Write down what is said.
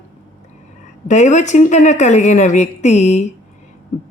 దైవచింతన కలిగిన వ్యక్తి.